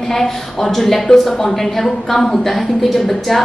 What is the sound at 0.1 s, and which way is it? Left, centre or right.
A woman's voice, centre.